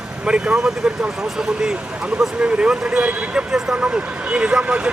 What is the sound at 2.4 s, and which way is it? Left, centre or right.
Speech, right.